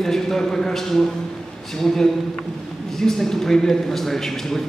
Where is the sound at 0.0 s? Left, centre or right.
Centre.